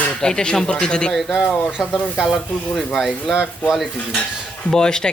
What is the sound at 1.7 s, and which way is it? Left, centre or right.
Speech, centre.